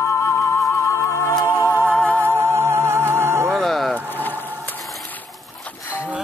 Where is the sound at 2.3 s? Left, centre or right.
Right.